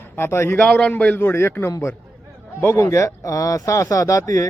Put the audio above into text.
आता ही गावरान बैल जोड एक नंबर बघून घ्या. सहा सहा दाती आहे.